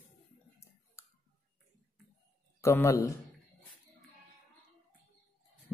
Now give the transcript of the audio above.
कमल।